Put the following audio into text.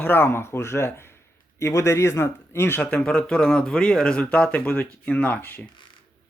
Грамах уже і буде різна інша температура на дворі, результати будуть інакші.